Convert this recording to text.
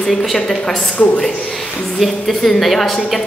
Jag gick och köpte ett par skor. Jättefina. Jag har kikat.